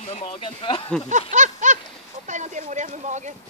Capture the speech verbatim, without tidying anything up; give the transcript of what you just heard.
Med magen tror jag. Hoppa en gång till Maria med magen.